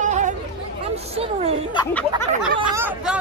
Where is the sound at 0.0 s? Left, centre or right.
Centre.